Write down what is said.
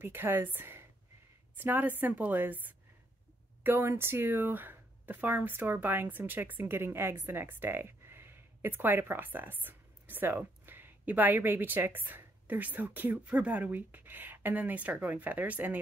because it's not as simple as going to the farm store, buying some chicks and getting eggs the next day. It's quite a process. So you buy your baby chicks, they're so cute for about a week, and then they start growing feathers and they